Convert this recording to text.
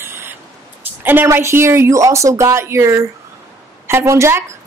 And then right here, you also got your headphone jack.